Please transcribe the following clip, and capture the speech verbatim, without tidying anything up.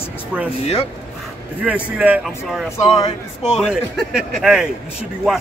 Express. Yep. If you ain't see that, I'm sorry. I spoiled it. Sorry, spoiled it. But hey, you should be watching.